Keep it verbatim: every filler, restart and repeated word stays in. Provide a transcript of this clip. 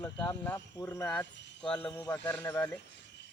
काम ना पूर्ण आज कॉलम उभा करण्यात आले.